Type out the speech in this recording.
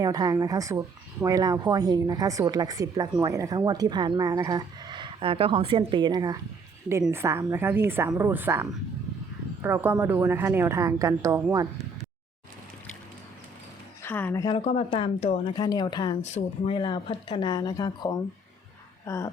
นวทางนะคะ สูตรหวยลาวพ่อเฮงนะคะ สูตรหลักสิบหลักหน่วยนะคะงวดที่ผ่านมานะคะ ก็ของเซียนปีนะคะ เด่น3นะคะ วิ่ง3รูด3เราก็มาดูนะคะ แนวทางกันต่องวด ค่ะนะคะแล้วก็มาตามต่อนะคะ แนวทางสูตรหวยลาวพัฒนานะคะของ